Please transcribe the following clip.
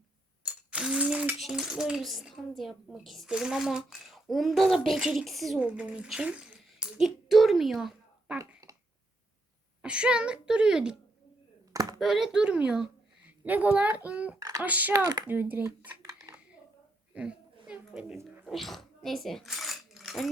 Annem için böyle bir stand yapmak istedim ama onda da beceriksiz olduğum için dik durmuyor. Bak. Şu anlık duruyor dik. Böyle durmuyor. Legolar aşağı atlıyor direkt. Neyse.